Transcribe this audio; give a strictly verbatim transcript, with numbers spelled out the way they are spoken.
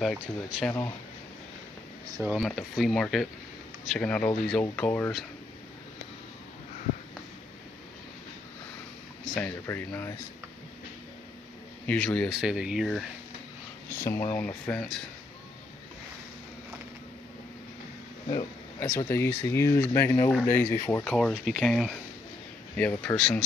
Back to the channel. So I'm at the flea market checking out all these old cars. These things are pretty nice. Usually I say the year somewhere on the fence. Yep, that's what they used to use back in the old days before cars became. You have a person